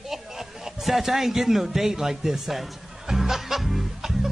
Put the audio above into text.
Satch, I ain't getting no date like this, Satch.